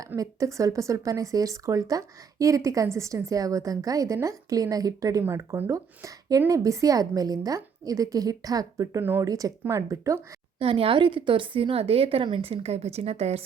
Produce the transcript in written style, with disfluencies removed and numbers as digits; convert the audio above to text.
ಮೆತ್ತಗೆ ಸ್ವಲ್ಪ ಸ್ವಲ್ಪನೇ ಸೇರಿಸ್ಕೊಳ್ತಾ ಈ ರೀತಿ ಕನ್ಸಿಸ್ಟೆನ್ಸಿ ಆಗೋ ತನಕ ಇದನ್ನು ಕ್ಲೀನಾಗಿ ಹಿಟ್ಟು ರೆಡಿ ಮಾಡಿಕೊಂಡು, ಎಣ್ಣೆ ಬಿಸಿ ಆದಮೇಲಿಂದ ಇದಕ್ಕೆ ಹಿಟ್ಟು ಹಾಕಿಬಿಟ್ಟು ನೋಡಿ ಚೆಕ್ ಮಾಡಿಬಿಟ್ಟು ನಾನು ಯಾವ ರೀತಿ ತೋರಿಸ್ತೀನೋ ಅದೇ ಥರ ಮೆಣಸಿನ್ಕಾಯಿ ಬಜ್ಜಿನ.